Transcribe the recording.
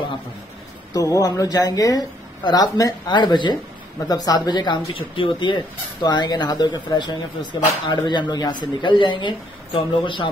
वहाँ पर। तो वो हम लोग जाएंगे रात में 8 बजे, मतलब 7 बजे काम की छुट्टी होती है, तो आएंगे नहा धो के फ्रेश होंगे, फिर उसके बाद 8 बजे हम लोग यहाँ से निकल जाएंगे। तो हम लोग को शाम।